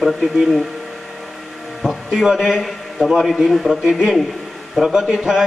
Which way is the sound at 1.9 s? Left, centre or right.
Centre.